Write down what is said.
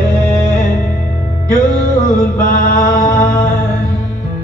Goodbye.